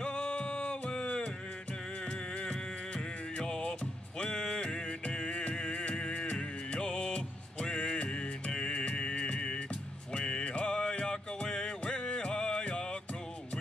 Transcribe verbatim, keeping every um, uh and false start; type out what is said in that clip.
We.